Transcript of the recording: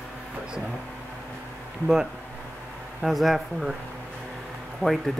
So, but how's that for quite the